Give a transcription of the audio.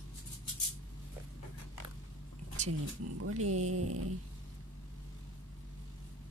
Macam ni pun boleh.